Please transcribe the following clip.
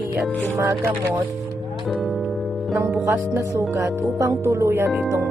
At gumagamot ng bukas na sugat upang tuluyan itong